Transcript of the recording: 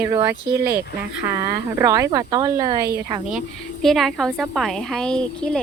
รั้วขี้เหล็กนะคะ100กว่าต้นเลยอยู่แถวนี้ พี่รัฐเขาจะปล่อยให้ขี้เหล็ก